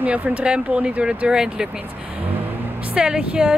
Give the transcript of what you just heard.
Niet over een drempel, niet door de deur heen, het lukt niet. Stelletje.